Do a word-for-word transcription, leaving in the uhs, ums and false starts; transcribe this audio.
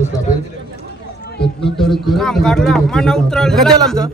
लाभेल. तदनंतर करण. काम काढला, माना उतरायला. कधी आला आमचं?